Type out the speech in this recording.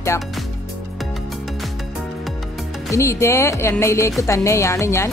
ഇനി ഇതേ എണ്ണയിലേക്ക് തന്നെയാണ് ഞാൻ